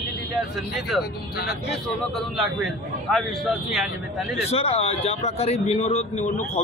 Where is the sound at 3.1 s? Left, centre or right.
Centre.